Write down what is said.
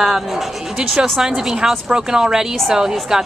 He did show signs of being housebroken already, so he's got